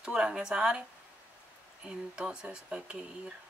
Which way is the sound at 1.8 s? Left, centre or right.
Centre.